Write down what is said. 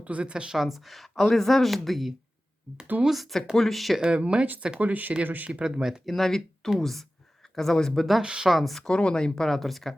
Тузи — це шанс. Але завжди туз — це колюще, меч — це колющий режущий предмет. І навіть туз, казалось бы, да, шанс, корона імператорська.